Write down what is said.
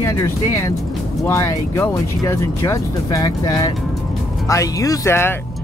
Understands why I go, and she doesn't judge the fact that I use that.